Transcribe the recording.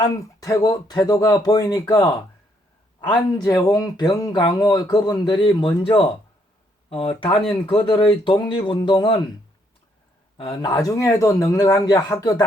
태도가 보이니까 안재홍, 병강호 그분들이 먼저 다닌 그들의 독립운동은 나중에도 넉넉한 게 학교.